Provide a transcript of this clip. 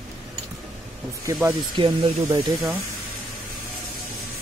उसके बाद इसके अंदर जो बैठेगा।